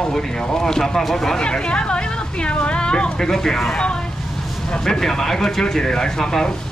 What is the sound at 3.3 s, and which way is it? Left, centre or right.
Speech, centre.